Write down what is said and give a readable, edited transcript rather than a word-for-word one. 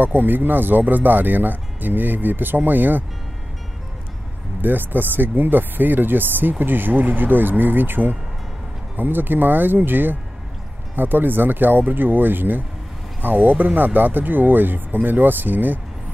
Comigo nas obras da Arena MRV. Pessoal, amanhã desta segunda-feira, dia 5 de julho de 2021. Vamos aqui mais um dia atualizando aqui a obra de hoje, né? A obra na data de hoje, ficou melhor assim, né?